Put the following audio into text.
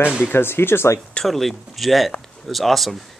Because he just like totally jet. It was awesome.